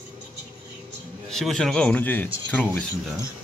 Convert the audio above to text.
15 신호가 오는지 들어보겠습니다.